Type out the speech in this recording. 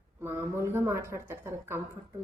మామూలుగా మాట్లాడతాడు, తనకు కంఫర్ట్.